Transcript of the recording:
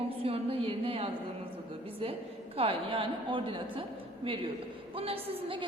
Fonksiyonda yerine yazdığımızda da bize K'yı yani ordinatı veriyordu. Bunları sizinle